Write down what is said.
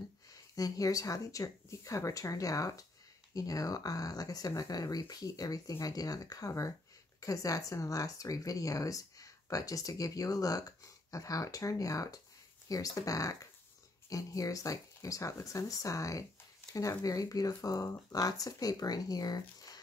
And then here's how the cover turned out. You know, like I said, I'm not going to repeat everything I did on the cover because that's in the last three videos. But just to give you a look of how it turned out, here's the back, and here's how it looks on the side. Turned out very beautiful. Lots of paper in here.